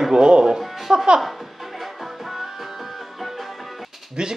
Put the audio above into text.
이거. 뮤직.